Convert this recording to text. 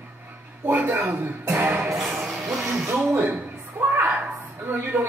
4,000. What are you doing? Squats. Girl, you don't.